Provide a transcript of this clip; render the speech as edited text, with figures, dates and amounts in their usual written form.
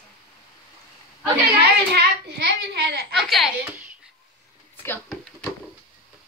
Okay, guys. Heaven had an accident. Okay. Let's go.